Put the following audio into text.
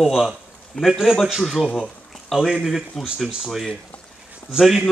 Мова, не треба чужого, але й не відпустим своє. За рідну.